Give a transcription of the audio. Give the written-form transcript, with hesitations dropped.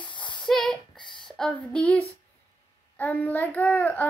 6 of these Lego.